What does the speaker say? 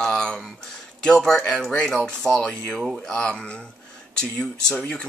Gilbert and Reynauld follow you to you so you can